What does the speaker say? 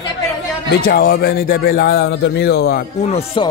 Bicha, vos veniste pelada, no has dormido, va. Uno solo.